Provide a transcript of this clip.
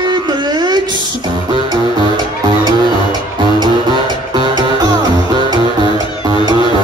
Remix.